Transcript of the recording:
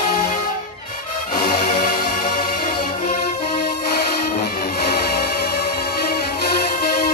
(no speech)